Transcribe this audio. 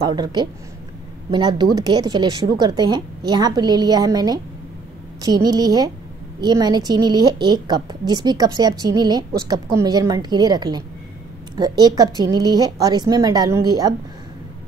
Powder के, बिना दूध के। तो चलिए शुरू करते हैं। यहाँ पे ले लिया है मैंने चीनी ली है, ये मैंने चीनी ली है 1 कप। जिस भी कप से आप चीनी लें उस कप को मेजरमेंट के लिए रख लें। तो 1 कप चीनी ली है और इसमें मैं डालूँगी अब।